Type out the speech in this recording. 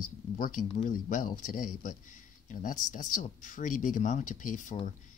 Working really well today, but you know, that's still a pretty big amount to pay for.